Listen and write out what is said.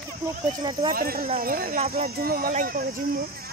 Picnic వచ్చినట్టుగా తింటున్నారు. లోపల జిమ్, మళ్ళీ ఇంకొక జిమ్.